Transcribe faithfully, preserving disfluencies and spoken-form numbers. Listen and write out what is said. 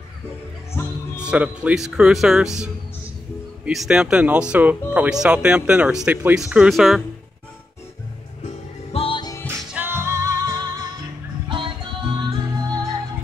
Set of police cruisers. Easthampton, also probably Southampton or state police cruiser.